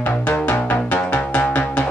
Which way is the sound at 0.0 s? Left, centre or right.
Left.